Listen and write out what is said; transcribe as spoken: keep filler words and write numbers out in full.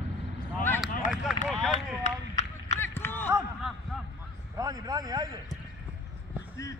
Ajde sad gol, kazni! Brani, brani, ajde!